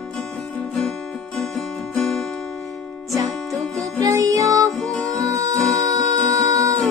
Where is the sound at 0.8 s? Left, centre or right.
Centre.